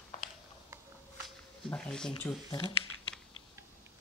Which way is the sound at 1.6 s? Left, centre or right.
Centre.